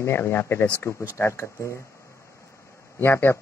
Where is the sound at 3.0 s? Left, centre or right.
Left.